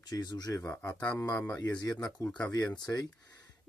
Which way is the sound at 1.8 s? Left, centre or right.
Left.